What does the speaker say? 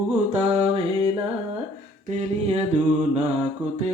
ఊగుతావేలా తెలియదు నాకు.